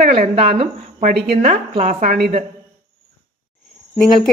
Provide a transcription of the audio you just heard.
എന്താണെന്നും പഠിക്കുന്ന ക്ലാസ്സാണിത്. നിങ്ങൾക്ക്.